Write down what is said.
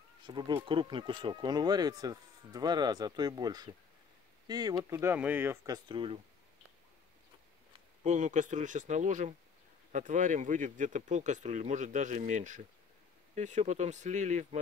Чтобы был крупный кусок. Он уваривается в два раза, а то и больше. И вот туда мы ее в кастрюлю. Полную кастрюлю сейчас наложим, отварим, выйдет где-то пол кастрюли, может даже меньше. И все, потом слили.